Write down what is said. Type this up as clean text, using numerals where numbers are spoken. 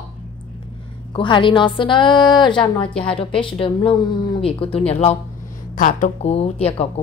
Kuv hais li no xwb na, zaj no ces hais rau peb sawv daws mloog vim kuv tus niam laus tham rau kuv tias kom kuv.